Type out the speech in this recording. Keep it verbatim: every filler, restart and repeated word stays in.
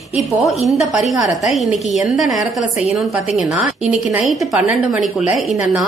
இப்போ இந்த பரிகாரத்தை இன்னைக்கு எந்த நேரத்துல செய்யணும்னு பாத்தீங்கன்னா, இன்னைக்கு நைட்டு பன்னெண்டு மணிக்குள்ள இந்த.